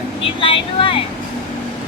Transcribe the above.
กินอะไรด้วย